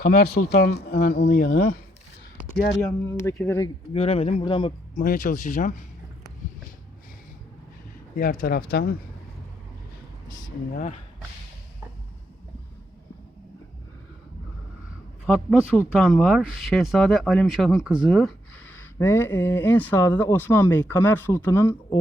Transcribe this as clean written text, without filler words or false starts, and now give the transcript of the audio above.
Kamer Sultan hemen onun yanı. Diğer yanındakileri göremedim. Buradan bakmaya çalışacağım. Diğer taraftan. Bismillah. Fatma Sultan var. Şehzade Alemşah'ın kızı. Ve en sağda da Osman Bey. Kamer Sultan'ın